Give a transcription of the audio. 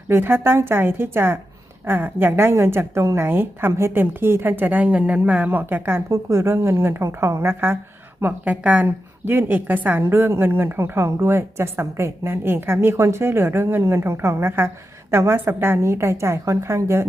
หรือถ้าตั้งใจที่จะ อยากได้เงินจากตรงไหนทำให้เต็มที่ท่านจะได้เงินนั้นมาเหมาะแก่การพูดคุยเรื่องเงินเงินทองทองนะคะ เหมาะแก่การยื่นเอกสารเรื่องเงินเงินทองทองด้วยจะสำเร็จนั่นเองค่ะ มีคนช่วยเหลือเรื่องเงินเงินทองทองนะคะ แต่ว่าสัปดาห์นี้รายจ่ายค่อนข้างเยอะ